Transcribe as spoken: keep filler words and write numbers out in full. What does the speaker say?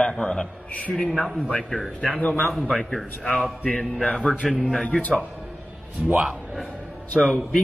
Camera. Shooting mountain bikers, downhill mountain bikers out in uh, Virgin, uh, Utah. Wow. So being